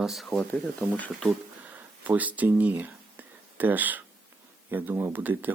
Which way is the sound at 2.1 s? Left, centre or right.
Right.